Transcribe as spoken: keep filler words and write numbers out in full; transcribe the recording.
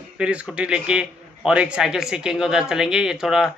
फिर स्कूटी लेके और एक साइकिल सीखेंगे, उधर चलेंगे। ये थोड़ा।